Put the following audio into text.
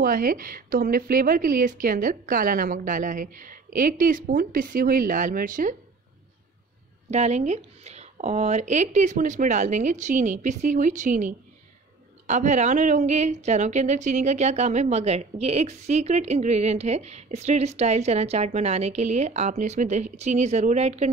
हुआ है तो हमने फ्लेवर के लिए इसके अंदर काला नमक डाला है। 1 टीस्पून पिसी हुई लाल मिर्चें डालेंगे और 1 टीस्पून इसमें डाल देंगे चीनी, पिसी हुई चीनी। आप हैरान हो रहे होंगे चनों के अंदर चीनी का क्या काम है, मगर ये एक सीक्रेट इंग्रेडिएंट है स्ट्रीट स्टाइल चना चाट बनाने के लिए। आपने इसमें चीनी ज़रूर ऐड करनी।